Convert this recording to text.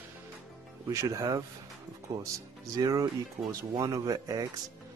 We should have, of course, 0 equals 1 over x.